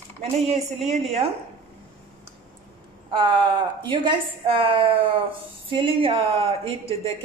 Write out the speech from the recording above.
मैंने ये इसलिए लिया, you guys feeling it, the.